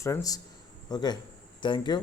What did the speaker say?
Friends. Okay, thank you.